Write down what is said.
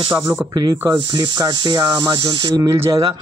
तो आप लोग को फ्लिपकार्ट पे या अमेज़न पे मिल जाएगा।